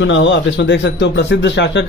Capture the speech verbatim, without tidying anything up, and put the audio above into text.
ना हो। आप इसमें देख सकते हो प्रसिद्ध शासक।